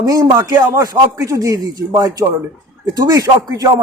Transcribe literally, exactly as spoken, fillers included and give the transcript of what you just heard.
আমি মাকে আমার সব কিছু দিয়ে দিয়েছি মায়ের চরণে, তুমি সব কিছু আমার।